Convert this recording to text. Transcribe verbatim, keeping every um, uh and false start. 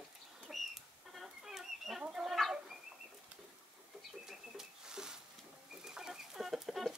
(no speech)